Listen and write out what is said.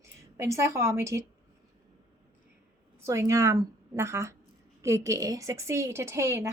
เป็นสร้อยคออเมทิส สวยงามนะคะ เก๋ๆเซ็กซี่เท่ๆนะ